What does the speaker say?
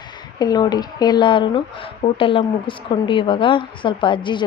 ಇಲ್ಲಿ ನೋಡಿ, ಎಲ್ಲರೂ ಊಟ ಎಲ್ಲ ಮುಗಿಸ್ಕೊಂಡು ಇವಾಗ ಸ್ವಲ್ಪ ಅಜ್ಜಿ ಜೊತೆ.